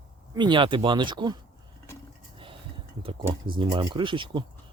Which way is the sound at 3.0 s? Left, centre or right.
Right.